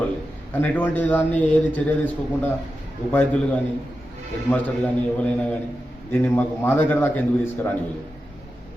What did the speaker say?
కానీ ఎటువంటి దాన్ని ఏది చర్య తీసుకోకుండా ఉపాధ్యాయులు కానీ, హెడ్ మాస్టర్ కానీ, ఎవరైనా కానీ దీన్ని మాకు మా దగ్గర దాకా ఎందుకు తీసుకురానివ్వలేదు?